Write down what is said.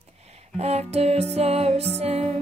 Actors are a